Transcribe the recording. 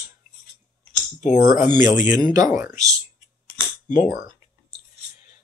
For $1 million more.